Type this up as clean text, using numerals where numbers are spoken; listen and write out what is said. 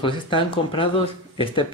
Pues están comprados. Este.